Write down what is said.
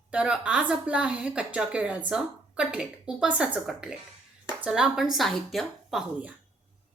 तर आज आपलं आहे कच्च्या केळ्याचं कटलेट, उपासाचं कटलेट. चला आपण साहित्य पाहूया.